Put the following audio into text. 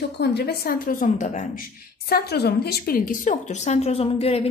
Mitokondri ve sentrozomu da vermiş. Sentrozomun hiçbir ilgisi yoktur. Sentrozomun görevi